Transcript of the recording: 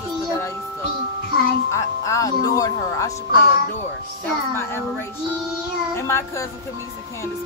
That I used to, I adored her. I should play adore. That was my admiration. And my cousin Camisa Candace.